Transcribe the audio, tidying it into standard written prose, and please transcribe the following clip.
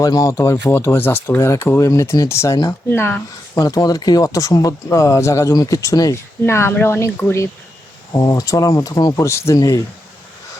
ভাই, মামাতো ভাই, ফুফাতো ভাই, চাচাতো ভাই, এরা কেউ এমনিতে নিতে চায় না? না। মানে তোমাদের কি অর্থ সম্পদ, জায়গা জমি কিচ্ছু নেই? না, আমরা অনেক গরিব। ও, চলার মতো কোনো পরিস্থিতি নেই।